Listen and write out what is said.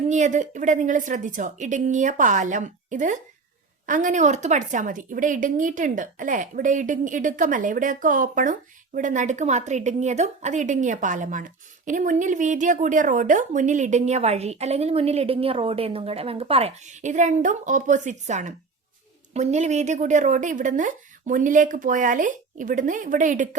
ഇടുങ്ങിയത് ഇവിടെ നിങ്ങൾ ശ്രദ്ധിച്ചോ? ഇടുങ്ങിയ പാലം. ഇത് അങ്ങനെ ഓർത്ത് പഠിച്ചാൽ മതി. ഇവിടെ ഇടുങ്ങിയിട്ടുണ്ട് അല്ലെ? ഇവിടെ ഇടുക്കമല്ലേ? ഇവിടെയൊക്കെ ഓപ്പണും ഇവിടെ നടുക്ക് മാത്രം ഇടുങ്ങിയതും അത് ഇടുങ്ങിയ പാലമാണ്. ഇനി മുന്നിൽ വീതിയ കൂടിയ റോഡ്, മുന്നിൽ ഇടുങ്ങിയ വഴി, അല്ലെങ്കിൽ മുന്നിൽ ഇടുങ്ങിയ റോഡ് എന്നും കൂടെ നമുക്ക് പറയാം. ഇത് രണ്ടും ഓപ്പോസിറ്റ്സ് ആണ്. മുന്നിൽ വീതി കൂടിയ റോഡ് ഇവിടുന്ന് മുന്നിലേക്ക് പോയാൽ ഇവിടുന്ന് ഇവിടെ.